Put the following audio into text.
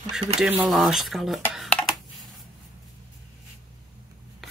Or should we do my large scallop?